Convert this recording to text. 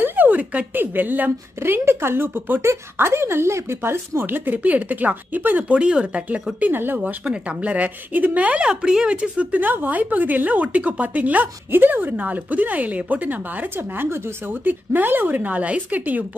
நல்ல ஒரு கட்டி வெல்லம், 2 கல்லுப்பு போட்டு அதையும் நல்லா இப்படி பல்ஸ் மோட்ல திருப்பி எடுத்துக்கலாம். இப்போ இந்த பொடியை ஒரு தட்டுல கொட்டி நல்லா வாஷ் பண்ண டம்ளரை இது மேல அப்படியே வச்சு சுத்துனா வாய்ப்பகுதி எல்லாம் ஒட்டிக்கும் பாத்தீங்களா. இதுல ஒரு 4 புதினா இலையை போட்டு நம்ம அரைச்ச மேங்கோ ஜூஸை ஊத்தி மேல ஒரு 4 ஐஸ் கட்டியும்.